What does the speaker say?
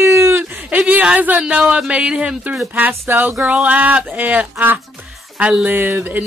If you guys don't know, I made him through the Pastelgirl app, and I live. And